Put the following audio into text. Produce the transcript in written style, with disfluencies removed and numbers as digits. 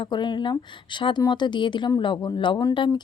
করে নিলাম। স্বাদ মতো দিয়ে দিলাম লবণ। লবণটা আমি